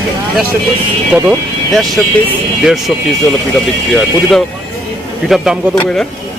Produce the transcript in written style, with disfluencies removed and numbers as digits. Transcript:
150 piece. কত? 150 piece. 150 piece হলো পিঠা বিক্রি হয়। প্রতিটা পিঠার দাম কত করে?